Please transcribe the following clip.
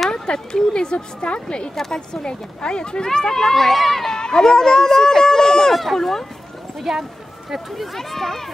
Là, t'as tous les obstacles et t'as pas le soleil. Ah, il y a tous les obstacles là? Ouais. Allez, allez, allez, allez, allez. Pas trop loin. Regarde, t'as tous les obstacles.